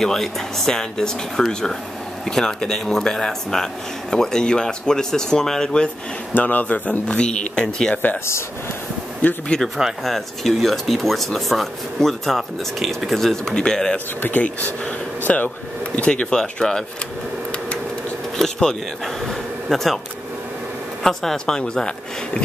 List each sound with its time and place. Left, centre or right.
0.0 s speech: centre
6.3 s speech: left
7.9 s speech: left
9.5 s speech: centre
10.0 s speech: centre
13.9 s speech: left
16.1 s speech: centre
18.4 s speech: centre
21.0 s speech: centre